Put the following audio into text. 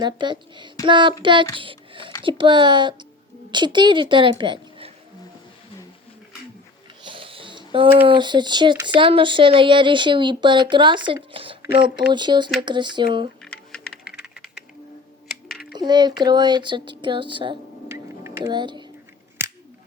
На 5, на 5, типа 4-5. О, що ця машина, я вирішив її перекрасити, но получилось некрасиво. Не відкривається тільки оце двері.